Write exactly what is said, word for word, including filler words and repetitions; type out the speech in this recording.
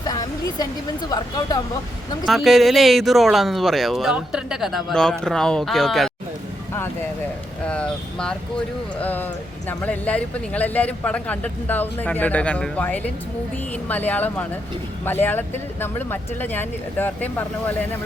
Family sentiments workout ആകുമ്പോൾ നമുക്ക് ആർക്കേലും ഏത് റോളാണെന്ന് പറയാവോ? ഡോക്ടറിന്റെ കഥാപാത്രം. Doctor, okay okay. അതെ അതെ മാർക്കോ ഒരു ആ, നമ്മളെല്ലാരും ഇപ്പൊ നിങ്ങളെല്ലാരും പടം കണ്ടിട്ടുണ്ടാവും. കണ്ടിട്ട്, കണ്ടിട്ട്. Violent movie in മലയാളമാണ്. മലയാളത്തിൽ നമ്മൾ മറ്റുള്ള, ഞാൻ നേരത്തെയും പറഞ്ഞ പോലെ തന്നെ നമ്മൾ.